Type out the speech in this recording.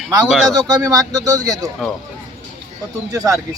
मागू द्या, जो कमी मागतो तोच घेतो. हो. पण तुमचे सारखी.